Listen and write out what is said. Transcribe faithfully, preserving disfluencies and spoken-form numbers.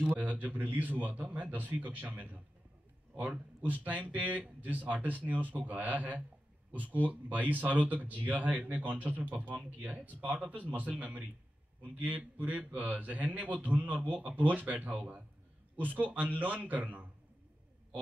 जब रिलीज हुआ था, मैं दसवीं कक्षा में था और उस टाइम पे जिस आर्टिस्ट ने उसको गाया है, उसको बाईस सालों तक जिया है, इतने कॉन्सर्ट्स में परफॉर्म किया है, it's part of his muscle memory. उनके पूरे जहन में वो धुन और वो अप्रोच बैठा हुआ है। उसको अनलर्न करना।